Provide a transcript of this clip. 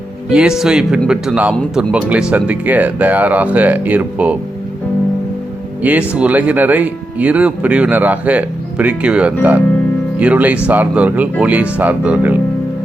இயேசுவை பின்பற்றி நாமும் துன்பங்களை சந்திக்க தயாராக இருப்போம். இயேசு உலகினரை இரு பிரிவினராக பிரிக்கவே வந்தார். இருளை சார்ந்தவர்கள், ஒளியை சார்ந்தவர்கள்.